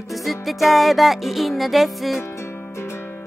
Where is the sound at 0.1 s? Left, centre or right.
Centre.